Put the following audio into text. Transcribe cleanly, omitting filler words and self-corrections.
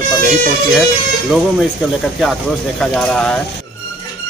पर नहीं पहुंची है। लोगों में इसको लेकर के आक्रोश देखा जा रहा है।